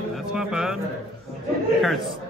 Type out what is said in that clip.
That's not bad. The card's